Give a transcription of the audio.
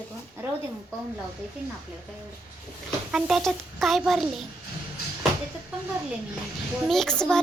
राहू दे मग, पाहून लावता येतील ना आपल्याला काय एवढं. आणि त्याच्यात काय भरले? त्याच्यात पण भरले मी. मिक्स.